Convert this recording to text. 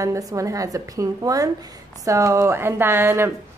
And this one has a pink one. So, and then